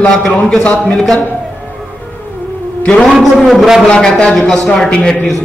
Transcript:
ला crown के साथ मिलकर। क्रोन को भी वो बुरा भला कहता है। जोकास्टा अल्टीमेटली उस